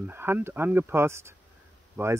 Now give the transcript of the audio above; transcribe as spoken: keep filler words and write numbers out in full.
Hand angepasst. Weise.